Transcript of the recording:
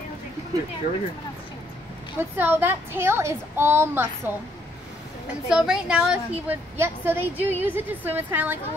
Here, over here. But so that tail is all muscle. And so right now if he would, yep, so they do use it to swim. It's kind of like a